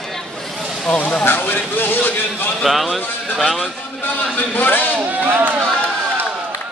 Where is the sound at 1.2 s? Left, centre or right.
Left.